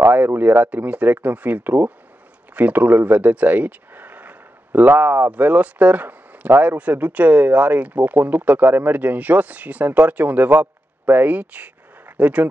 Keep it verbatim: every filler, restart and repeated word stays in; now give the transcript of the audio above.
Aerul era trimis direct în filtru, filtrul îl vedeți aici. La Veloster aerul se duce, are o conductă care merge în jos și se întoarce undeva pe aici, deci un